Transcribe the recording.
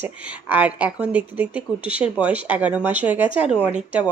আর এখন দেখতে দেখতে কুট্টুসের বয়স 11 মাস হয়ে গেছে আর ও অনেকটা।